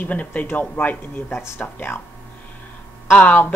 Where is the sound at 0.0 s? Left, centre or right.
Left.